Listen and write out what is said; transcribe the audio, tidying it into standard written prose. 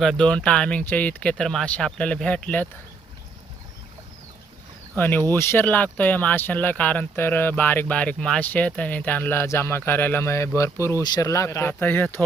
दोन टायमिंगचे इतके तर मासे आपल्याला भेटलेत आणि उशीर लागतो या माशांना, कारण तर बारीक बारीक मासे आहेत आणि त्यांना जमा करायला मग भरपूर उशीर लागतो. आता हे.